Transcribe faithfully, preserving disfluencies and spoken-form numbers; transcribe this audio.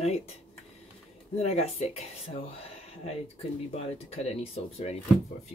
Night. And then I got sick, so I couldn't be bothered to cut any soaps or anything for a few.